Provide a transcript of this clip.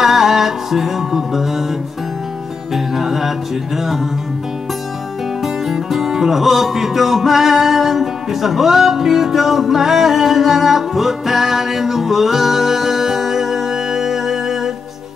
Simple birds, now that you're done. Well, I hope you don't mind, yes, I hope you don't mind that I put that in the words.